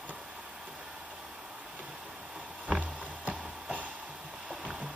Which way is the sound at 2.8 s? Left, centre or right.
Right.